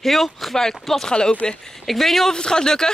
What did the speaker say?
Heel gevaarlijk pad ga lopen. Ik weet niet of het gaat lukken.